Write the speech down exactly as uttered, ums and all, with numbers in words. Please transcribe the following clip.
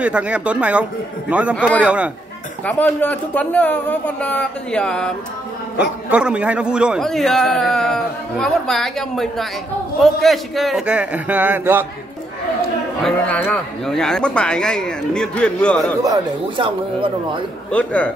Thằng em Tuấn mày không? Nói dăm câu ba điều này. Cảm ơn chú Tuấn, có con cái gì à? Có, có mình hay nói vui thôi. Có gì qua mất vài anh em mình lại ok chị. Ok, được. Nhà nhá. Nhờ nhà bất bại ngay, niên thuyên vừa rồi. Cứ vào để uống xong rồi bắt đầu nói. Ớt à.